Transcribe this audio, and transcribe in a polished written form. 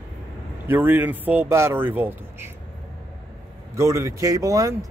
You're reading full battery voltage. Go to the cable end.